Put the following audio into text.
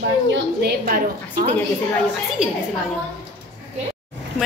Baño de varón. Así tenía que ser el baño. Así tiene que ser el baño.